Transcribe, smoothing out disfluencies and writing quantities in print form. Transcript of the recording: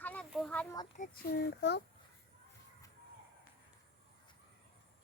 এখানে গুহার মধ্যে সিংহ।